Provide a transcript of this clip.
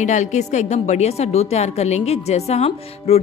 डाल के इसका एकदम बढ़िया सा डो तैयार कर लेंगे, जैसा हम रोटी।